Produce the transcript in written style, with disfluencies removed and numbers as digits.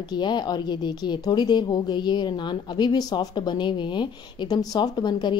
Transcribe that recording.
किया है। और ये देखिए थोड़ी देर हो गई है, नान अभी भी सॉफ्ट बने हुए हैं, एकदम सॉफ्ट बनकर।